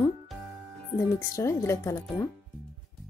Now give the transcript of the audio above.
இந்த மிக்சரை இதில் கலக்கலாம்.